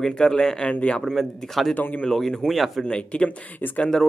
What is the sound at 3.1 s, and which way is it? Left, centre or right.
Speech, left.